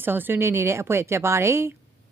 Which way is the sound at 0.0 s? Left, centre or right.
Right.